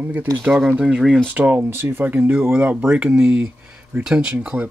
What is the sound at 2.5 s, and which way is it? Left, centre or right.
Speech, centre.